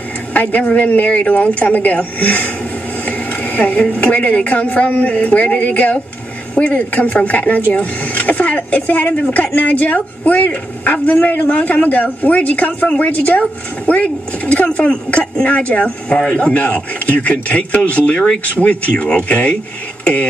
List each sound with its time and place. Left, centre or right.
0.3 s a woman's voice: left